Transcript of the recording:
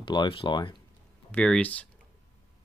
Blowfly. Various.